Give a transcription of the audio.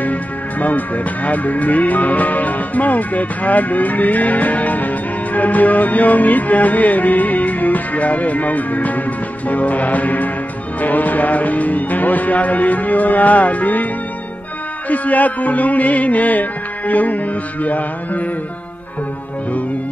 မောင်တထားလူနေ မောင်တထားလူနေ တမျောမျောငီးကြံခဲ့ပြီ လူရှာတဲ့မောင်လူမျောလာလေ ခေါ်ရှာလေ ခေါ်ရှာလေ မျောလာလေ ချစ်စရာကူလုံးလေးနဲ့ ယုံရှာတဲ့လုံ။